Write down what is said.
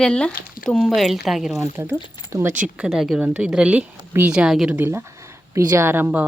ಇದೆಲ್ಲ ತುಂಬ ಎಳ್ತಾಗಿರುವಂಥದ್ದು, ತುಂಬ ಚಿಕ್ಕದಾಗಿರುವಂಥದ್ದು. ಇದರಲ್ಲಿ ಬೀಜ ಆಗಿರುವುದಿಲ್ಲ, ಬೀಜ ಆರಂಭ.